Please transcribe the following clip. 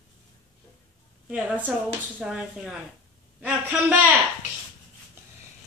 Yeah, that's how it looks without anything on it. Now come back!